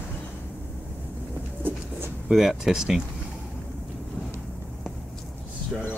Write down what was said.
Without testing. Straight.